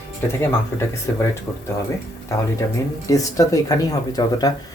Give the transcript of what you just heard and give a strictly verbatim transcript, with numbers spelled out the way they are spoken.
এটা থেকে মাংসটাকে সেপারেট করতে হবে, তাহলে এটা মেন টেস্টটা তো এখানেই হবে। যতটা।